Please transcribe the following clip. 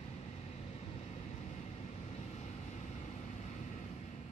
(no speech)